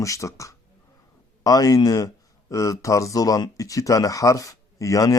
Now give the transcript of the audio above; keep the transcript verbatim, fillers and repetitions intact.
Aynı e, tarzda olan iki tane harf yan.